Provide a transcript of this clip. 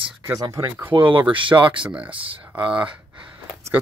Because I'm putting coilover shocks in this. Let's go.